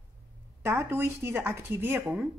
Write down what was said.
Dadurch diese Aktivierung.